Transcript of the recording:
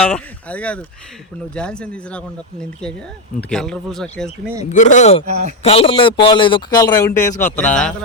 అది కాదు, ఇప్పుడు నువ్వు జాన్సన్ తీసుకురాకుండా వస్తుంది ఎందుకే? అందుకే. కలర్ఫుల్ షర్ట్ వేసుకుని. గురు, కలర్ లేదు పోలేదు, ఒక కలర్ ఉంటే వేసుకొస్తారా?